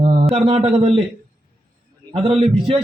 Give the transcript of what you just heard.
ಕರ್ನಾಟಕದಲ್ಲಿ ಅದರಲ್ಲಿ ವಿಶೇಷ.